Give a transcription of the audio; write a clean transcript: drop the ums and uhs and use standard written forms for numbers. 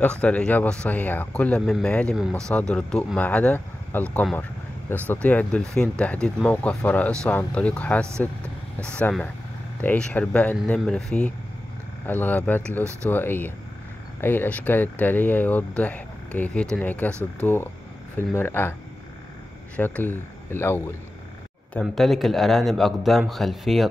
اختر الإجابة الصحيحة. كل مما يلي من مصادر الضوء ما عدا القمر. يستطيع الدولفين تحديد موقع فرائسه عن طريق حاسة السمع. تعيش حرباء النمر في الغابات الاستوائية. أي الأشكال التالية يوضح كيفية انعكاس الضوء في المرآة؟ شكل الأول. تمتلك الأرانب أقدام خلفية.